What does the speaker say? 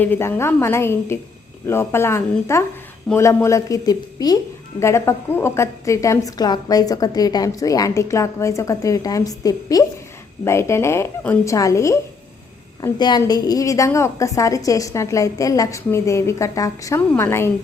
విధంగా మన ఇంటి లోపల అంతా మూల మూలకి తిప్పి గడపకు ఒక 3 times clock wise, ఒక 3 times anti clock wise, ఒక 3 టైమ్స్ తిప్పి బయటనే ఉంచాలి. అంతే అండి. ఈ విధంగా ఒక్కసారి చేసినట్లయితే లక్ష్మీదేవి కటాక్షం మన ఇంటి.